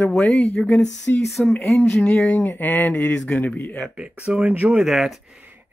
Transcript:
Way, you're going to see some engineering and it is going to be epic. So enjoy that.